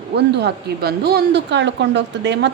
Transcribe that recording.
ಒಂದು ಹಕ್ಕಿ ಬಂದು ಒಂದು ಕಾಳು ಕೊಂಡೋಗ್ತದೆ.